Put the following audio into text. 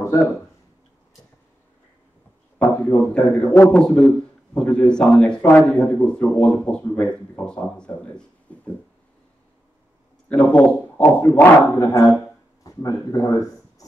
7. But if you want to calculate all possible possibilities Sunday next Friday, you have to go through all the possible ways to become Sunday in 7 days. And of course, after a while, you're going to have a